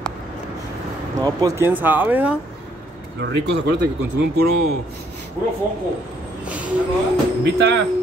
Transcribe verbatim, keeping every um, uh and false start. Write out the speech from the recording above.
No, pues quién sabe, ¿da? Los ricos, acuérdate que consumen puro... Puro foco. Invita.